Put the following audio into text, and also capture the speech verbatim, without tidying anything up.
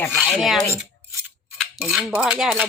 บหลาย แม่น เลย ได้ยินบ่ยายเรา